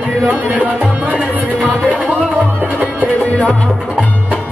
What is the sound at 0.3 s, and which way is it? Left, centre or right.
Music, right.